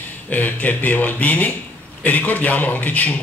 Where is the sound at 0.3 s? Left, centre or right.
Left.